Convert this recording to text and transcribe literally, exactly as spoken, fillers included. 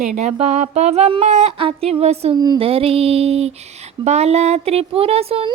ఎడబాపవమ్మ అతివ Sundari Bala Tripura.